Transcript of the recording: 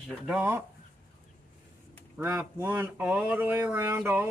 That don't. Wrap one all the way around all.